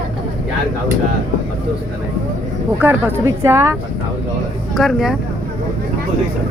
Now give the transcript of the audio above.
யாருக்கு? அவருக்கா? 10 வருஷம் தானே. உட்காருப்பா சுபிக்ஷா. அவருக்கு அவ்வளோ. உட்காருங்க. 50 வயசு.